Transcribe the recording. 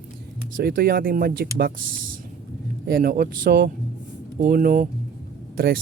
So ito yung ating magic box. Ayan o, 8, 1, 3.